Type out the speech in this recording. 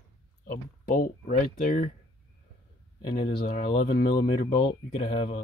A bolt right there, and it is an 11 millimeter bolt. You gotta have a